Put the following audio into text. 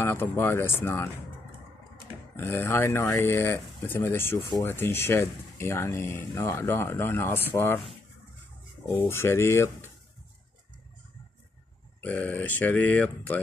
أطباء الأسنان. هاي النوعية مثل ما تشوفوها تنشد، يعني نوع لونها أصفر وشريط. شريط.